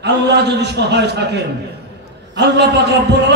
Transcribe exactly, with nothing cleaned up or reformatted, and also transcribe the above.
আল্লাহ যদি সহায় থাকেন, আল্লাহ পাক রব্বুল।